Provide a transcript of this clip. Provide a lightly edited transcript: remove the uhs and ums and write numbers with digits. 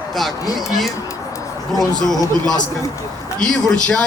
Так, ну і бронзового, будь ласка. І вручаю.